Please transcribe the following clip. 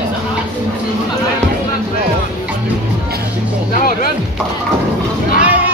Där har du den!